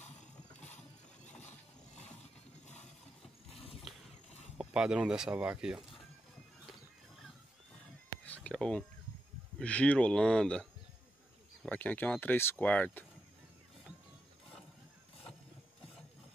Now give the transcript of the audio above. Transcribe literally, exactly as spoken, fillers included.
O padrão dessa vaca aí, ó. Esse aqui é o Girolanda. A vaquinha aqui é uma três quartos.